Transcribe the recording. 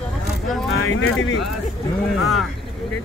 India TV.